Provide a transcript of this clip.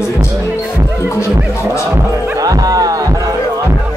De quand j'avais 4 ans.